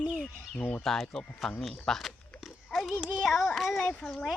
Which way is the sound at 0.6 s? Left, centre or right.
Left.